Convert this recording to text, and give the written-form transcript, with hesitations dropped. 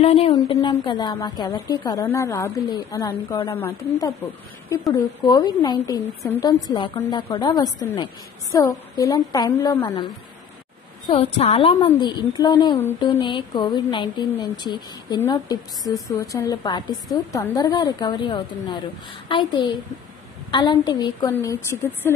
ఇంట్లోనే ఉంటున్నాం కదా, మాకెవరికి కరోనా రాదులే అని అనుకోవడం మాత్రం తప్పు. ఇప్పుడు కోవిడ్-19 సిమ్టమ్స్ లేకుండా కూడా వస్తున్నాయి. సో ఇలాంటి టైంలో మనం చాలామంది ఇంట్లోనే ఉంటూనే కోవిడ్-19 నుంచి ఎన్నో టిప్స్, సూచనలు పాటిస్తూ తొందరగా రికవరీ అవుతున్నారు. అయితే అలాంటివి కొన్ని చికిత్సలు.